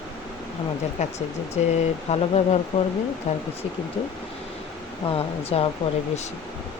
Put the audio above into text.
আমাদের কাছে যে যে ভালো ব্যবহার করবে তার কাছে কিন্তু যাওয়া পরে বেশি।